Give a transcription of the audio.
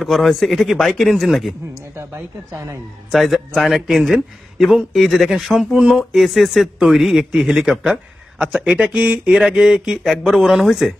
করা হয়েছে। এটা কি বাইকের ইঞ্জিন নাকি? এটা বাইকের চায়না ইঞ্জিন। চায়না একটি ইঞ্জিন। এবং এই যে দেখেন সম্পূর্ণ এসএস এর তৈরি একটি হেলিকপ্টার। আচ্ছা, এটা কি এর আগে কি একবার ওড়ানো হয়েছে?